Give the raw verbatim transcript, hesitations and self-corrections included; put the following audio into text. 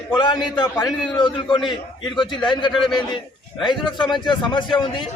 పొలాన్ని తన పనిని వదులుకొని వీడికి వచ్చి లైన్ కట్టడం ఏంది? రైతులకు సంబంధించిన సమస్య ఉంది.